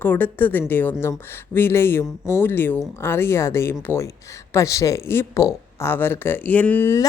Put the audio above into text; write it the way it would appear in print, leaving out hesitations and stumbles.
കൊടുത്തതിന്റെ ഒന്നും വിലയും മൂല്യവും അറിയാതെയും പോയി. പക്ഷേ ഇപ്പോൾ അവർക്ക് എല്ലാ